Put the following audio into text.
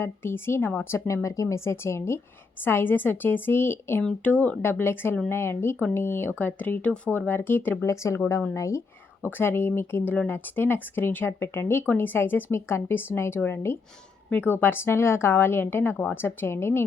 తీసి నా వాట్సాప్ నెంబర్కి మెసేజ్ చేయండి. సైజెస్ వచ్చేసి M to XXL ఉన్నాయండి. కొన్ని ఒక 3 to 4 వరకు XXXL కూడా ఉన్నాయి. ఒకసారి మీకు ఇందులో నచ్చితే నాకు స్క్రీన్ షాట్ పెట్టండి. కొన్ని సైజెస్ మీకు కనిపిస్తున్నాయి చూడండి. మీకు పర్సనల్గా కావాలి అంటే నాకు వాట్సాప్ చేయండి. నేను.